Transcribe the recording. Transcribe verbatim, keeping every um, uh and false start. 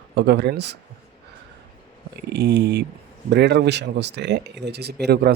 Okay friends, ఈ breeder విషయానికి వస్తే ఇది వచ్చేసి పెరుగు క్రాస్.